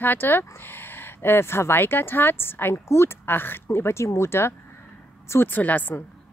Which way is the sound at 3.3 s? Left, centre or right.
Left.